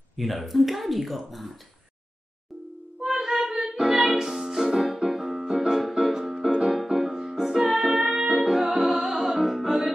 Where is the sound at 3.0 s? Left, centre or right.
Centre.